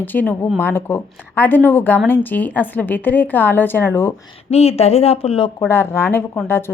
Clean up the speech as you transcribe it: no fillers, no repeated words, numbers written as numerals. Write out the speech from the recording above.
నువ్వు మానుకో. అది నువ్వు గమనించి అసలు వ్యతిరేక ఆలోచనలు నీ దరిదాపుల్లో కూడా రానివ్వకుండా.